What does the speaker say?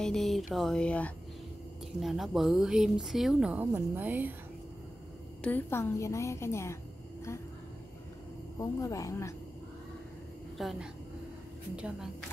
Đi rồi chừng nào nó bự thêm xíu nữa mình mới tưới phân cho nó cả nhà. Đó. Bốn các bạn nè. Rồi nè, mình cho bạn.